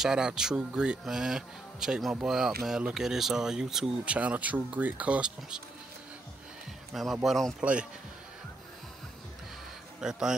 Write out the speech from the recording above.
Shout out True Grit, man. Check my boy out, man. Look at his YouTube channel, True Grit Customs. Man, my boy don't play. That thing.